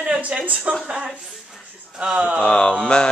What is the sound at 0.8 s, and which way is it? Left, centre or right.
Speech, centre.